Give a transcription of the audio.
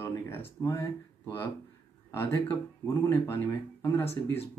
Chronic asthma है तो आप आधे कप गुनगुने पानी में 15 से 20।